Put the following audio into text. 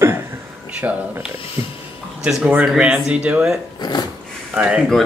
Shut up. Does Gordon Ramsay do it? All right.